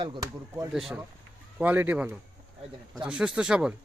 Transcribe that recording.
গরু, গরু কোয়ালিটি দেশাল, কোয়ালিটি ভালো। এই দেখেন। আচ্ছা, সুস্থ সবল।